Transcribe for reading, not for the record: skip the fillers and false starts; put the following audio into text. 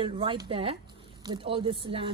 Right there with all this land.